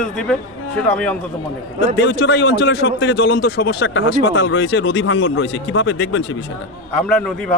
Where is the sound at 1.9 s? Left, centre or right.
Left.